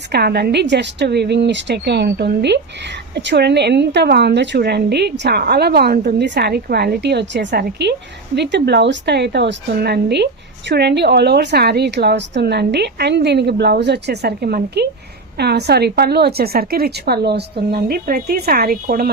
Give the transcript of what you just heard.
కాదండి, just weaving మిస్టేకే ఉంటుంది. చూడండి ఎంత బాగుందో చూడండి, చాలా బాగుంటుంది. శారీ క్వాలిటీ వచ్చేసరికి విత్ బ్లౌజ్తో అయితే వస్తుందండి. చూడండి, ఆల్ ఓవర్ శారీ ఇట్లా వస్తుందండి. అండ్ దీనికి బ్లౌజ్ వచ్చేసరికి మనకి, సారీ, పళ్ళు వచ్చేసరికి రిచ్ పళ్ళు వస్తుందండి. ప్రతి శారీ కూడా.